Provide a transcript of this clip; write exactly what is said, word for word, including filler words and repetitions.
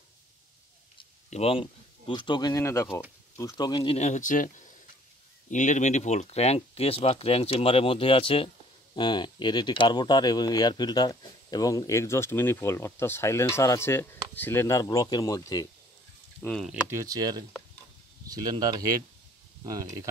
এবং two stroke ইঞ্জিনে দেখো, টু স্ট্রোক ইঞ্জিনে হচ্ছে inlet manifold crank case বা ক্র্যাঙ্ক চেম্বারের মধ্যে আছে। হ্যাঁ, এর একটি কার্বোটার এবং এয়ার ফিল্টার এবং এক্সজস্ট ম্যানিফোল্ড অর্থাৎ সাইলেন্সার আছে সিলিন্ডার ব্লকের মধ্যে। হুম, এটি হচ্ছে এর সিলিন্ডার হেড। হ্যাঁ, এখানে।